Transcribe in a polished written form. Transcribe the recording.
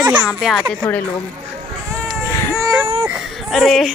यहाँ पे आते थोड़े लोग। अरे।